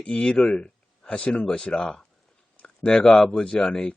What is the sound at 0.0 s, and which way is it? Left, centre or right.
Speech, centre.